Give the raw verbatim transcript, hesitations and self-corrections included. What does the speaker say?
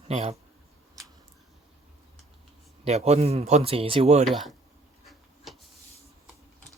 นี่ครับ เดี๋ยวพ่นพ่นสี silver ดีกว่า